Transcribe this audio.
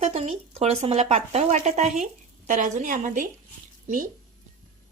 तर तुम्ही थोडंसं मला पातळ वाटत आहे, तर अजून यामध्ये मी.